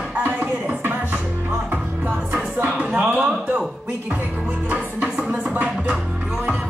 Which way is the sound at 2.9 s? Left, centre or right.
Right.